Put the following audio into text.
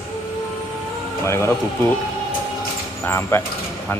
Mari ngono bubuk sampai.